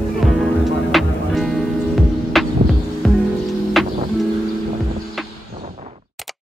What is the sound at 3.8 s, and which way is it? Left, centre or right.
Music, centre.